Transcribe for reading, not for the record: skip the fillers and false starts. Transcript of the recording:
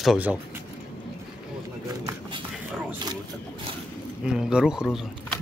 Что взял? Розовый такой. Горох розовый.